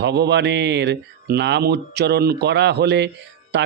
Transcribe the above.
ভগবানের নাম উচ্চারণ করা হলে।